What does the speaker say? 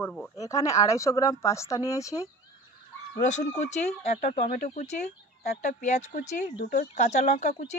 করব। এখানে 250 গ্রাম পাস্তা নিয়েছি, রসুন কুচি, একটা টমেটো কুচি, একটা পেঁয়াজ কুচি, দুটো কাঁচা লঙ্কা কুচি।